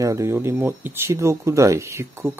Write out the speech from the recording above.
ナルよりも1度ぐらい低